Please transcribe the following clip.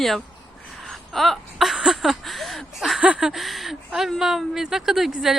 Yap. Aa. Ay Mami ne kadar güzel.